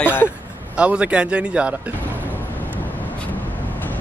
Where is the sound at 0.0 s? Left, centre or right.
Left.